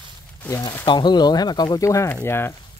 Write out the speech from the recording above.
Dạ, còn thương lượng hả bà con cô chú ha. Dạ.